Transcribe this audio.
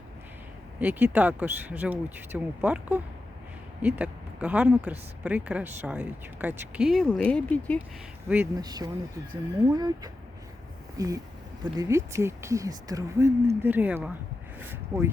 Які також живуть в цьому парку і так гарно прикрашають. Качки, лебіді. Видно, що вони тут зимують. І подивіться, які здоровенні дерева. Ой.